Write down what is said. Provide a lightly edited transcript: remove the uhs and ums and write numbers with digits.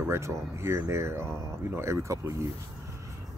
Retro here and there, you know, every couple of years.